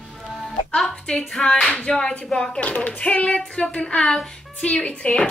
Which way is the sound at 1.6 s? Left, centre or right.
Left.